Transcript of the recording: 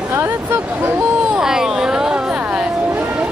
Oh, that's so cool. I know. I love that.